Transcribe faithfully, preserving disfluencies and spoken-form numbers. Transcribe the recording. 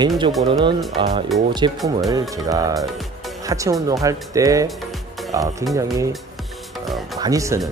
개인적으로는 아, 요 제품을 제가 하체 운동할 때 아, 굉장히 어, 많이 쓰는.